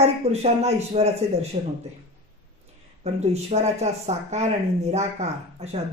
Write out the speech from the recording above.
पुरुषांना ईश्वराचे दर्शन होते, परंतु ईश्वराच्या साकार आणि निराकार अशा.